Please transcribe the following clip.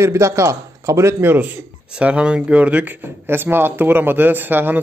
Bir dakika. Kabul etmiyoruz. Serhan'ın gördük. Esma attı, vuramadı. Serhan'ın.